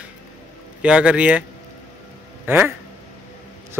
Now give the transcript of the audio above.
क्या कर रही है? हैं?